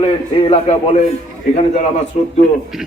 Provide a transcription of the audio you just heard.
এই এলাকা বলেন, এখানে যারা আমার শ্রদ্ধেয়।